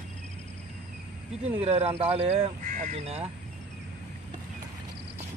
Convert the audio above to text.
திட்டினுக்கிறாரு அந்த ஆள் அப்படின்னு.